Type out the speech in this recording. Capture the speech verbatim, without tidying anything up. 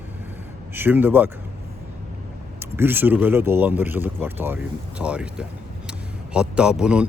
Şimdi bak, bir sürü böyle dolandırıcılık var tarihin, tarihte. Hatta bunun